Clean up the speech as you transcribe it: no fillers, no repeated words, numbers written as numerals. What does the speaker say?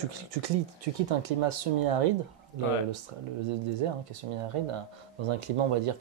Tu quittes un climat semi-aride, le désert, hein, qui est semi-aride, dans un climat, on va dire,